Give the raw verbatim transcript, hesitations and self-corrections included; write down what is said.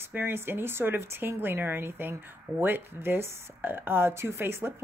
Experienced any sort of tingling or anything with this uh, Too Faced lip.